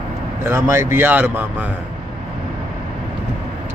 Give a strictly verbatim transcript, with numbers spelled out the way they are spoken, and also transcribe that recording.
That I might be out of my mind.